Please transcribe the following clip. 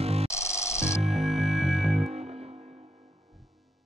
(no speech)